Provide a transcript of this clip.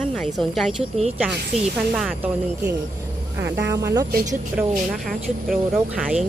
ท่านไหนสนใจชุดนี้จาก 4,000 บาทต่อ1เข่ง ดาวมาลดเป็นชุดโปรนะคะ ชุดโปรเราขายเอง